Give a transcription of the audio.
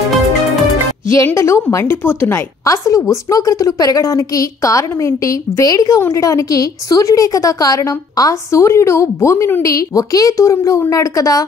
ఎండలు మండిపోతున్నాయి. అసలు ఉష్ణోగ్రతలు పెరగడానికి కారణమేంటి? వేడిగా ఉండడానికి సూర్యుడే కదా కారణం. ఆ సూర్యుడు భూమి నుండి ఒకే దూరంలో ఉన్నాడు కదా.